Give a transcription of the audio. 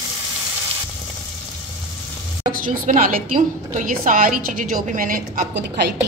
Juice बना लेती हूँ। तो ये सारी चीज़ें जो भी मैंने आपको दिखाई थी।